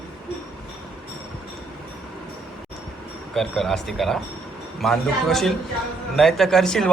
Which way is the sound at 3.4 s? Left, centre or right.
Centre.